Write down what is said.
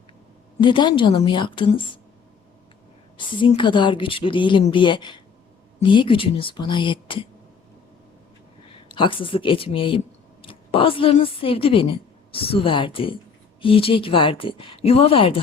Neden canımı yaktınız? Sizin kadar güçlü değilim diye niye gücünüz bana yetti? Haksızlık etmeyeyim. Bazılarınız sevdi beni. Su verdi, yiyecek verdi, yuva verdi.